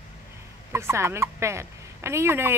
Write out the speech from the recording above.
เลข3เลข8อันนี้อยู่ใน